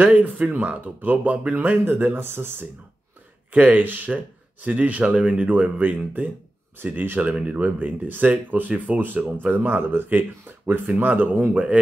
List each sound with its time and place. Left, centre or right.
0.0 s speech: right
3.5 s speech: right
5.0 s speech: centre; by 7.2 s right
7.2 s speech: right